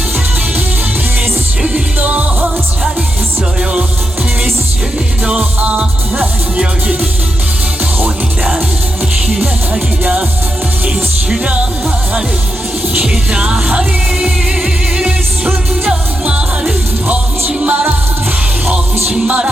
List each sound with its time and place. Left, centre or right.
2.0 s music: right
3.6 s music: right
6.6 s speech: centre
13.4 s music: right
17.6 s music: right